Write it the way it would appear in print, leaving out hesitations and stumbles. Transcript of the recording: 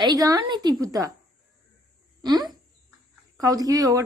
ඇයි ගාන්නේ ඉතින් පුතා? කවුද කිව්වේ?